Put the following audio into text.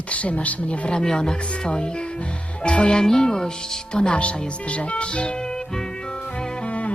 Trzymasz mnie w ramionach swoich. Twoja miłość to nasza jest rzecz.